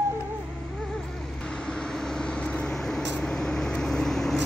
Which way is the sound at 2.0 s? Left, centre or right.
Centre.